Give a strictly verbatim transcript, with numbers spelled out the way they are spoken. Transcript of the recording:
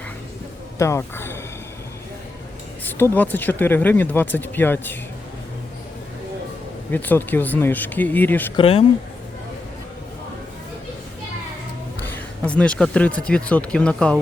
Так. сто двадцять чотири гривні двадцять п'ять відсотків знижки. Іріш крем. Знижка тридцять відсотків на каву.